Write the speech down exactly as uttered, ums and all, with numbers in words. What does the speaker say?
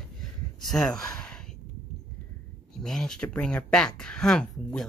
So, you managed to bring her back, huh, Will?